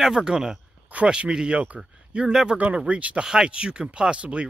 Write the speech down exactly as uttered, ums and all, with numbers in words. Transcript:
Never gonna crush mediocre. You're never gonna reach the heights you can possibly